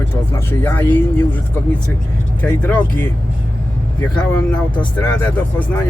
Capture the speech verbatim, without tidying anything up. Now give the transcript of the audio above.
To znaczy ja i inni użytkownicy tej drogi. Wjechałem na autostradę do Poznania.